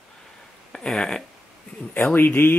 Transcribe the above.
LED.